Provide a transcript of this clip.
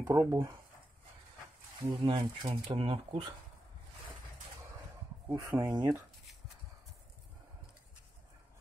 Пробу. Узнаем, что он там на вкус. Вкусный, нет.